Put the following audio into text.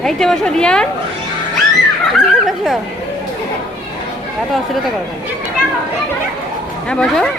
এইটা বসো রিয়ান, বসো। এত অস্থিরতা করো কেন? হ্যাঁ বসো।